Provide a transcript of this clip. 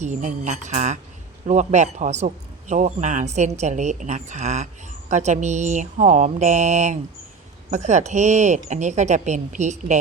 ทีหนึ่งนะคะ ลวกแบบพอสุกลวกนานเส้นจะเละนะคะ ก็จะมีหอมแดง มะเขือเทศ อันนี้ก็จะเป็นพริกแด